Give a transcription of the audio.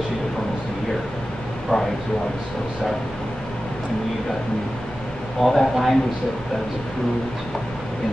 Negotiated for almost a year prior to August 07. And we had gotten all that language that was approved in